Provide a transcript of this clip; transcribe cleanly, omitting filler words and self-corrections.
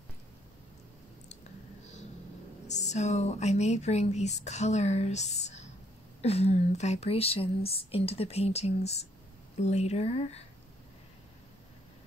So I may bring these colors, vibrations into the paintings later.